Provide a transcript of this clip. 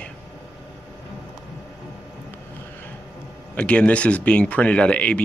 Again, this is being printed out of